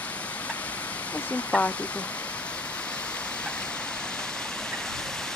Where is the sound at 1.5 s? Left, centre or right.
Centre.